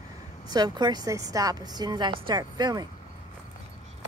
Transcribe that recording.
So of course they stop as soon as I start filming.